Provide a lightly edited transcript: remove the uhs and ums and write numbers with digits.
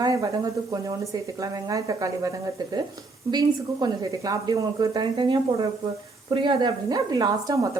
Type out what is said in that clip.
வெங்காயம் வதங்கிறதுக்கு கொஞ்சோண்டு சேர்த்துக்கலாம். வெங்காயம் தக்காளி வதங்கிறதுக்கு பீன்ஸுக்கும் கொஞ்சம் சேர்த்துக்கலாம். அப்படி உங்களுக்கு தனித்தனியாக போடுற புரியாது அப்படின்னா அப்படி லாஸ்ட்டாக மொத்தமாக.